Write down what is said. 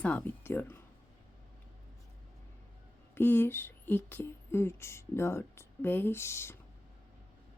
Sabitliyorum. 1, 2, 3, 4, 5.